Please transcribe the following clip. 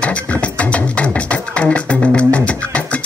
(no speech)